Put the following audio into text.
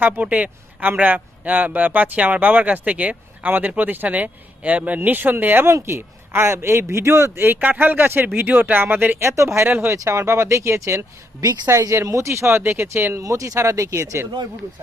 সাপোর্টে আমরা পাচ্ছি আমার বাবার কাছ থেকে আমাদের প্রতিষ্ঠানে নিঃসন্দেহে। এবং কি এই ভিডিও, এই কাঁঠাল গাছের ভিডিওটা আমাদের এত ভাইরাল হয়েছে, আমার বাবা দেখিয়েছেন, বিগ সাইজের মুচি সহ দেখেছেন, মুচি ছাড়া দেখিয়েছেন।